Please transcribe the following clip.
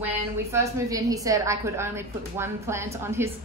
When we first moved in, he said I could only put one plant on his